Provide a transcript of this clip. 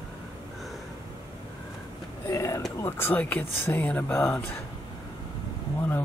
And it looks like it's saying about